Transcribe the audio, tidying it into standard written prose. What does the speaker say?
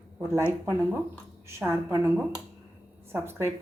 ஒரு லைக் பண்ணுங்க, ஷேர் பண்ணுங்க, சப்ஸ்கிரைப்.